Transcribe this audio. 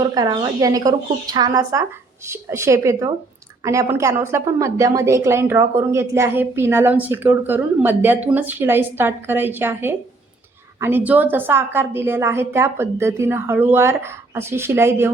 करावा, जेणेकरून खूप छान असा शेप येतो. आणि आपण कॅनव्हासला पण मध्यामध्ये एक लाईन ड्रॉ करून घेतली आहे. पिना लावून सिक्युअर करून मध्यातूनच शिलाई स्टार्ट करायची आहे आणि जो जसा आकार दिलेला आहे त्या पद्धतीनं हळूवार अशी शिलाई देऊन.